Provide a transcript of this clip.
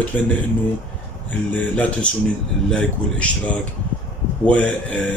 أتمنى انه لا تنسون اللايك والاشتراك.